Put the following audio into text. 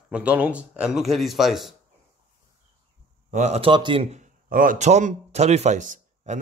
McDonald's, and look at his face. All right, I typed in, all right, Tom tattoo face. And